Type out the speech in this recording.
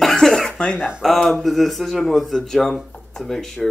Explain that for us. The decision was to jump to make sure.